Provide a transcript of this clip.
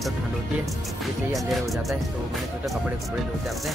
तो ठंड होती है, जैसे ही अंधेरा हो जाता है। तो मैंने सोचा कपड़े कुपड़े धोते अपने।